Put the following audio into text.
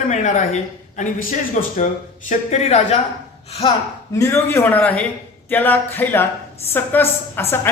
मिळणार आहे आणि विशेष गोष्ट, शेतकरी राजा हा निरोगी होणार आहे. त्याला खायला सकस असा.